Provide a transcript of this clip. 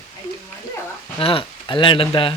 ആ അല്ലാണ്ട് എന്താ?